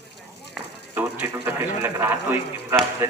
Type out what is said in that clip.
दोन चेंडूंचा खेळ शिल्लक राहतोय. इम्रान.